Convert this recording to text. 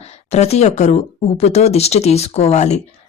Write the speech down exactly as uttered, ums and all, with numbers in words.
ప్రతి ఒక్కరూ ఉప్పుతో దిష్టి తీసుకోవాలి.